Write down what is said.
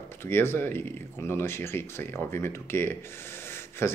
Portuguesa, e como não nasci rico, sei obviamente o que é fazer.